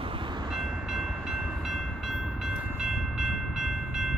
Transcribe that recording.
(no speech)